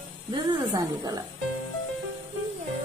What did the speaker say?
This is a sandal color.